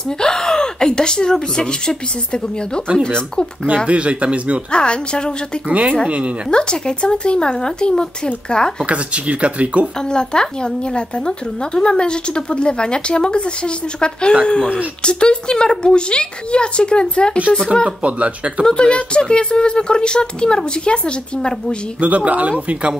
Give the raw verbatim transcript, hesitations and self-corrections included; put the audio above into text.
Ej, da się zrobić jakieś przepisy z tego miodu? To A nie wiem. Jest kubka. Nie, wyżej tam jest miód. A, myślałam, że mówisz o tej kubce. Nie, nie, nie, nie. No czekaj, co my tutaj mamy? Mamy tutaj motylka. Pokazać ci kilka trików? On lata? Nie, on nie lata, no trudno. Tu mamy rzeczy do podlewania. Czy ja mogę zasadzić na przykład... Tak, możesz. Czy to jest Team Arbuzik? Ja cię kręcę. I to jest chyba... Potem to podlać. Jak to No to ja czekaj, ja sobie wezmę korniszona czy Team Arbuzik? Jasne, że Team Arbuzik. No dobra, ale muffinka.